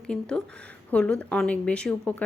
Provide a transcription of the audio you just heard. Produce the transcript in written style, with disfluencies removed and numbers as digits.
কিন্তু হলুদ অনেক বেশি উপকার।